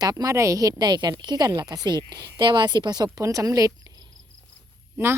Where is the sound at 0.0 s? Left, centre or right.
Right.